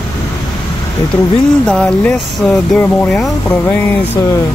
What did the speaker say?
Tétreaultville, dans l'est de Montréal, province